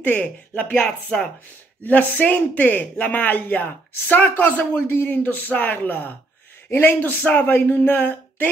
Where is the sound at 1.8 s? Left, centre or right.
Left.